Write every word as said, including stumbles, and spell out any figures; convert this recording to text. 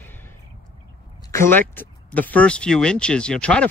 Collect the first few inches, you know, try to